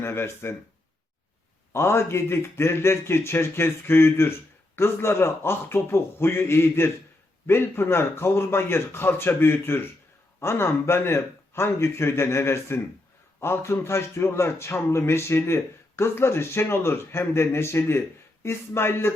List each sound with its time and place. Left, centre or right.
0.0 s a man's voice: left
1.7 s a man's voice: left